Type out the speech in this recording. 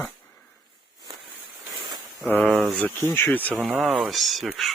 Закінчується вона ось, якщо.